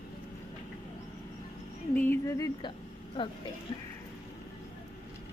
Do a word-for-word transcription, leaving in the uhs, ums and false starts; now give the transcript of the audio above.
दिसत का बघते.